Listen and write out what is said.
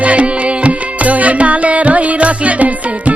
জয়নালের ওই রকিতের।